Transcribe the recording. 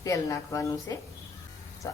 તેલ નાખવાનું છે. તો.